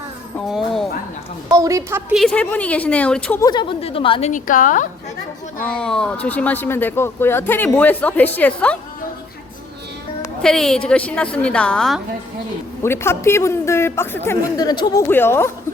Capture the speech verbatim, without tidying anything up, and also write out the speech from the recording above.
어. 어, 우리 파피 세 분이 계시네요. 우리 초보자분들도 많으니까. 어, 조심하시면 될 것 같고요. 테리 뭐 했어? 배시 했어? 테리 지금 신났습니다. 우리 파피 분들, 박스텐 분들은 초보고요.